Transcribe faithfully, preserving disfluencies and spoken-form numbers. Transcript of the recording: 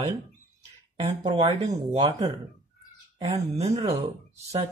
And providing water and mineral such.